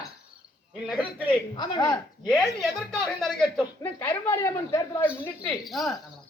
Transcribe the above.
இந்நகரத்திலே ஏன் எதற்காக இந்த அரங்கேற்றம்? இன்னும் கருமாரியம்மன் தேர்தலாவை முன்னிட்டு.